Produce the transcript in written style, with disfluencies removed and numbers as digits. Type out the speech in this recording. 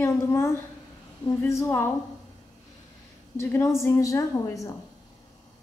Criando um visual de grãozinhos de arroz, ó.